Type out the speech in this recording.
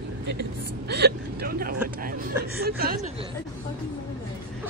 I don't know what time it is. What time is it? It's fucking midnight.